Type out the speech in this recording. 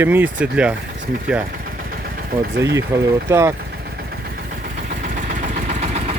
Місце для сміття. От заїхали отак.